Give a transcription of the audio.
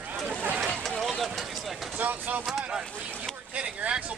Hold up for 2 seconds. So Brian, you were kidding. Your axle.